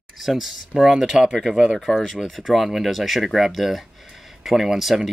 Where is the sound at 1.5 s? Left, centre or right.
Right.